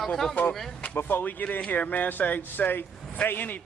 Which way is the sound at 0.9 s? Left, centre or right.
Left.